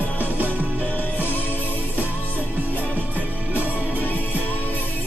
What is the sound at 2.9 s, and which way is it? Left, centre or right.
Music, right.